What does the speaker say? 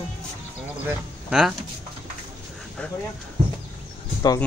Ha? Tok.